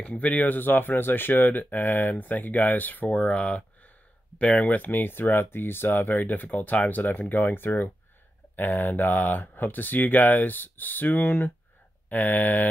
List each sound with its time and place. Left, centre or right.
0.0 s speech: left
4.7 s speech: left